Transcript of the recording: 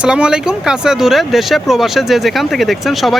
আসসালামু আলাইকুম। কাছে দূরে দেশে প্রবাসে যে যেখান থেকে দেখছেন সবাই।